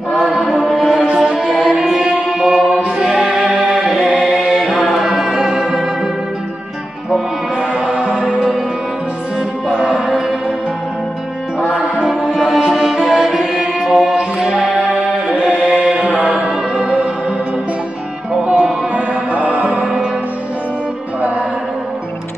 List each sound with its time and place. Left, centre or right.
0.3 s mantra: centre
1.0 s music: centre
4.2 s chant: centre
4.9 s music: centre
7.5 s music: centre
9.7 s music: centre
12.0 s music: centre
14.1 s music: centre
18.4 s music: right
19.8 s music: centre